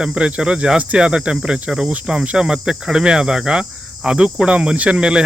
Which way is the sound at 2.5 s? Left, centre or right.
Centre.